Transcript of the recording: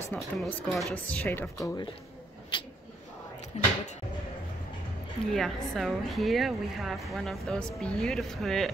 It's not the most gorgeous shade of gold. I love it. Yeah, so here we have one of those beautiful